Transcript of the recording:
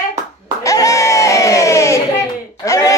Hooray!